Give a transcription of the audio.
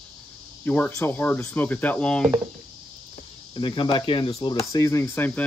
You work so hard to smoke it that long, and then come back in, just a little bit of seasoning, same thing.